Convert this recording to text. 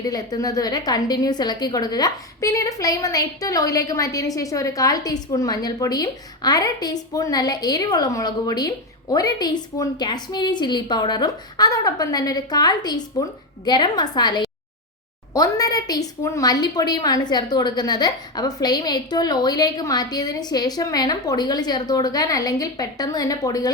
എത്തുന്നത് വരെ കണ്ടിന്യൂസ് ഇളക്കി കൊടുക്കുക. പിന്നീട് ഫ്ലെയിം ഒന്ന് ഏറ്റവും ലോയിലേക്ക് മാറ്റിയതിന് ശേഷം ഒരു 1/4 ടീസ്പൂൺ മഞ്ഞൾപ്പൊടിയും 1/2 ടീസ്പൂൺ നല്ല എരിവുള്ള മുളക് പൊടിയും 1 ടീസ്പൂൺ കാശ്മീരി ചില്ലി പൗഡറും അതോടൊപ്പം തന്നെ ഒരു 1/4 ടീസ്പൂൺ ഗരം മസാലയും 1.5 ടീസ്പൂൺ മല്ലിപ്പൊടിയുമാണ് ചേർത്ത് കൊടുക്കുന്നത്. അപ്പോൾ ഫ്ലെയിം ഏറ്റവും ലോയിലേക്ക് മാറ്റിയതിന് ശേഷം വേണം പൊടികൾ ചേർത്ത് കൊടുക്കാൻ, അല്ലെങ്കിൽ പെട്ടെന്ന് തന്നെ പൊടികൾ